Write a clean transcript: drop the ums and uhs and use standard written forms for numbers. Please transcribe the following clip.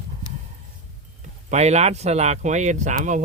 ไปร้านสลากหวยN3